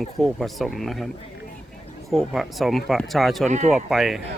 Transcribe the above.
คู่ผสมนะครับ คู่ผสมประชาชนทั่วไป